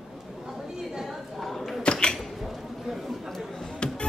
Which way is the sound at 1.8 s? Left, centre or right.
Left.